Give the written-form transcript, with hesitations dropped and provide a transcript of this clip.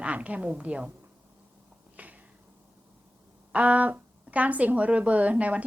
อ่านแค่มุมเดียว การเสี่ยงหวยรวยเบอร์ในวัน